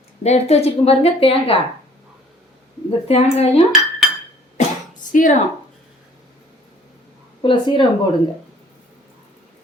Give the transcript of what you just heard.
இந்த எடுத்து வச்சுருக்கோம் பாருங்க தேங்காய். இந்த தேங்காயும் சீரகம், இவ்வளோ சீரகம் போடுங்க.